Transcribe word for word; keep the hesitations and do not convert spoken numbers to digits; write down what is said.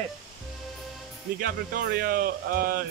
Mi gavertorio uh,